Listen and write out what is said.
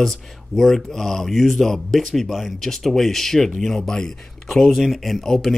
Work, use the Bixby button just the way it should, you know, by closing and opening.